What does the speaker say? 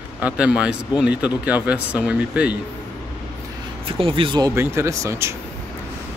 Até mais bonita do que a versão MPI. Ficou um visual bem interessante.